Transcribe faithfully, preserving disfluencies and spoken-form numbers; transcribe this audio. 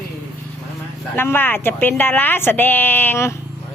น้ำว่าจะเป็นดาราแสดง